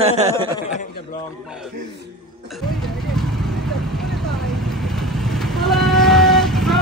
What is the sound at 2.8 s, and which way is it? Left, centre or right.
Vehicle, centre.